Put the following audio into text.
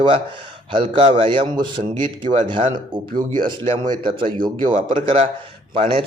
ठेवा. हलका व्यायाम व संगीत किंवा ध्यान उपयोगी असल्यामुळे त्याचा योग्य वापर करा. पाण्याचे.